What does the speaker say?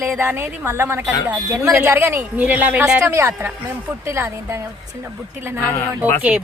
లేదా అనేది మళ్ళీ మనకు అది జన్మలు జరగని మీరు ఎలా వెళ్ళారు? కష్టం యాత్ర. మేము పుట్టిలా అది చిన్న బుట్టిల నాది. ఓకే.